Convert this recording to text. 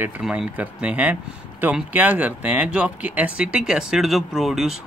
Determine करते हैं तो हम क्या करते हैं, जो आपकी एसिटिक एसिड जो प्रोड्यूस।